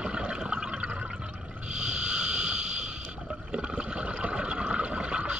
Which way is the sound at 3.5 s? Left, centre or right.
Right.